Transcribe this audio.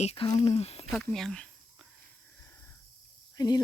อีกครั้งหนึ่งผักเมียง อันนี้